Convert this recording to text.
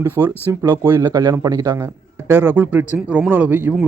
24 சிம்பிளாக கோயிலில் கல்யாணம் பண்ணிக்கிட்டாங்க. ஆக்டர் ரகுல் பிரீத் சிங் ரொம்ப நாளாவே இவங்களும்.